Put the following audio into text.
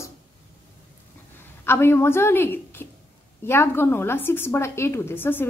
अब यो मजाले याद गर्नु होला, 6बाट 8 हुँदैछ।